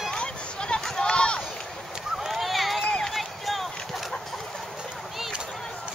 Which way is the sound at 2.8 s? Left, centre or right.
Centre.